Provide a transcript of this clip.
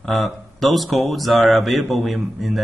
Those codes are available in